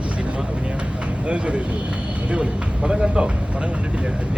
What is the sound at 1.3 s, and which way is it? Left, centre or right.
Speech, right.